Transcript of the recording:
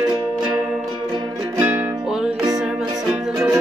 All ye servants of the Lord.